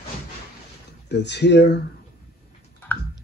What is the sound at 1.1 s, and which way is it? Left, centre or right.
Speech, left.